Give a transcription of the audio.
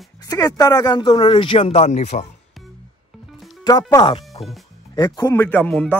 Questa è una canzone di 100 anni fa. Tra Parco e come da.